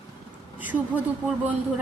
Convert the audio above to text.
শুভ দুপুর বন্ধুরা।